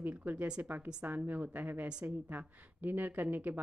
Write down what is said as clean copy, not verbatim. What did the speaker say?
बिल्कुल जैसे पाकिस्तान में होता है वैसे ही था। डिनर करने के बाद।